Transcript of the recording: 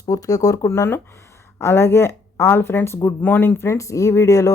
మనస్ఫూర్తిగా కోరుకుంటున్నాను. అలాగే all friends, good morning friends. ఈ వీడియోలో